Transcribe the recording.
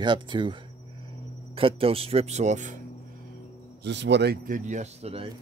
Have to cut those strips off. This is what I did yesterday.